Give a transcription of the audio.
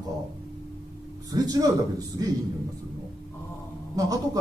かすれ違うだけですげえいい匂いがするの。まあ後か